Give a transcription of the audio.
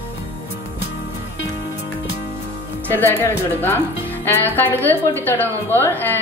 ചെറുതായിട്ട് ഇളക്കി കൊടുക്കാം. കടുക് പൊട്ടിത്തുടങ്ങുമ്പോൾ